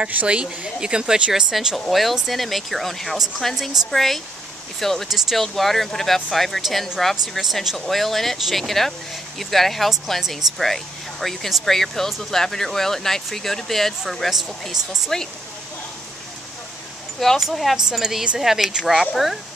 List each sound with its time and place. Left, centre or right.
0.1 s speech: right; by 1.8 s centre
1.9 s speech: centre
17.4 s speech: centre